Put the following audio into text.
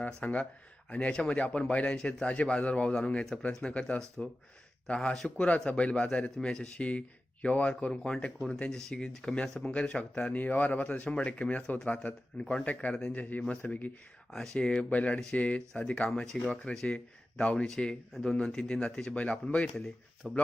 सांगा. आणि याच्यामध्ये आपण बैलांचे ताजे बाजारभाव जाणून घ्यायचा प्रयत्न करत असतो. तर हा शुक्रवारचा बैल बाजार आहे. तुम्ही याच्याशी व्यवहार करून, कॉन्टॅक्ट करून त्यांच्याशी कमी जास्त पण करू शकता आणि व्यवहार बसला 100% कमी जास्त होत राहतात. आणि कॉन्टॅक्ट करा त्यांच्याशी मस्तपैकी. असे बैलगाडीचे, साधी कामाचे, वखराचे, दावणीचे, दोन दोन तीन तीन जातीचे बैल आपण बघितलेले. तर ब्लॉग.